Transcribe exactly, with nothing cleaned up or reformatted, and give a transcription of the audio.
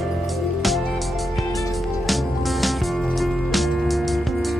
(no speech)